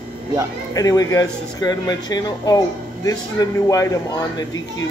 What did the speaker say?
Yeah. Anyway, guys, subscribe to my channel. Oh, this is a new item on the DQ.